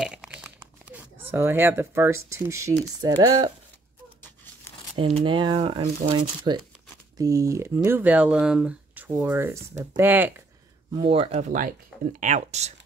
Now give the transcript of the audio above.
So I have the first two sheets set up, and now I'm going to put the new vellum towards the back, more of like an out.